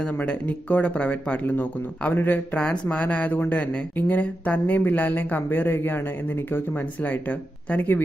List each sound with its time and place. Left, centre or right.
0.0 s speech: centre
1.5 s speech: left